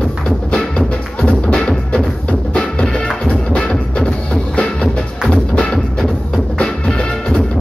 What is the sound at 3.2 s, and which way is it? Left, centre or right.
Music, left.